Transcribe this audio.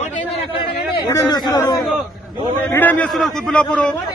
ఈడేం చేస్తున్నారు? ఈడేం చేస్తున్నారు కుత్బుల్లాపూర్?